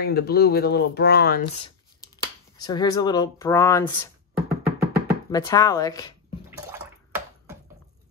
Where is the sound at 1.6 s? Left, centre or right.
Centre.